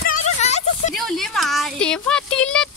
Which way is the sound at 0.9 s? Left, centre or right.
Centre.